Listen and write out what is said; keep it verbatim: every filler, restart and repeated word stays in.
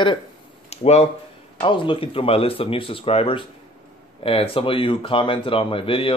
It? Well, I was looking through my list of new subscribers, and some of you who commented on my video.